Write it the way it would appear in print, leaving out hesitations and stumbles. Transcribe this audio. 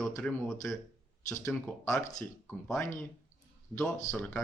Отримувати частинку акцій компанії до 40.